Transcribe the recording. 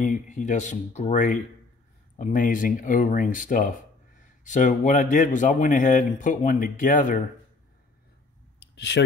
He does some great, amazing O-ring stuff. So what I did was I went ahead and put one together to show